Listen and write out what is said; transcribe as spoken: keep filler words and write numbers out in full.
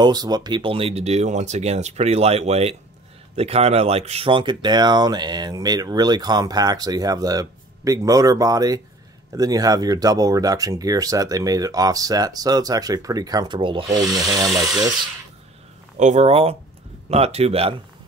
Most of what people need to do. Once again, it's pretty lightweight. They kind of like shrunk it down and made it really compact, so you have the big motor body, and then you have your double reduction gear set. They made it offset, so it's actually pretty comfortable to hold in your hand like this. Overall, not too bad.